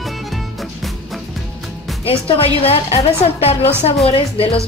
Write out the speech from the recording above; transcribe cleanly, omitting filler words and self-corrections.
Esto va a ayudar a resaltar los sabores de los